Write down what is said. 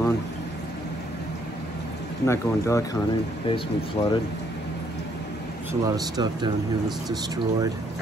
I'm not going duck hunting. Basement flooded. There's a lot of stuff down here that's destroyed.